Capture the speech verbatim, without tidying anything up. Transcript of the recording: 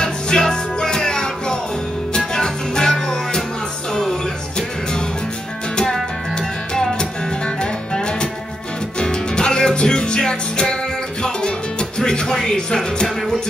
That's just the way I roll. Got some rebel in my soul. Let's get it on. I left two jacks standing in the corner, three queens trying to tell me what to